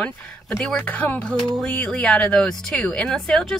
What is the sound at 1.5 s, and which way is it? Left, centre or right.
Speech, centre.